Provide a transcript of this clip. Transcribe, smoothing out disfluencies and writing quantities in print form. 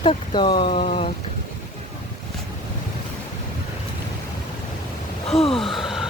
Так. Фух.